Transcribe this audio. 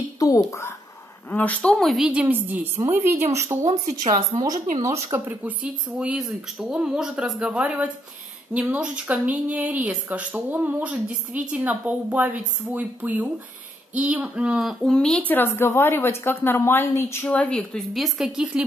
Итог. Что мы видим здесь? Мы видим, что он сейчас может немножечко прикусить свой язык, что он может разговаривать немножечко менее резко, что он может действительно поубавить свой пыл и уметь разговаривать как нормальный человек, то есть без каких-либо